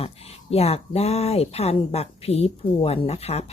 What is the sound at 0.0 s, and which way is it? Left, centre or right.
Speech, left.